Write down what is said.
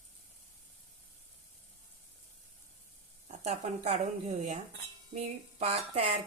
आता आपण काढून घेऊया. मी पाक तयार.